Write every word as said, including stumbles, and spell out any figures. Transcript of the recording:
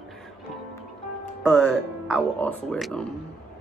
But I will also wear them.